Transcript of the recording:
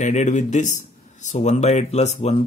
Added with this, so 1 by 8 plus 1.